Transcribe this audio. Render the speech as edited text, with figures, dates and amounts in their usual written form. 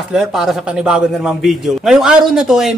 Hustler para sa panibago na naman video. Ngayong araw na to ay